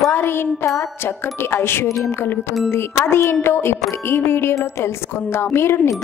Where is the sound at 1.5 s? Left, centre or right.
Left.